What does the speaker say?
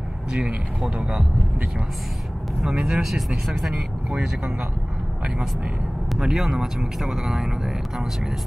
自由に行動ができます。まあ、珍しいですね。久々にこういう時間がありますね。まあ、リヨンの街も来たことがないので楽しみです。